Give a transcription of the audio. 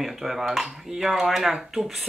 To je važno. Jao, Ana, tup.